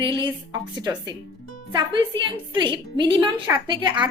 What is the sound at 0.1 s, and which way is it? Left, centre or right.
A woman's voice, centre.